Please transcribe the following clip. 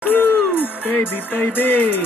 Woo, baby, baby.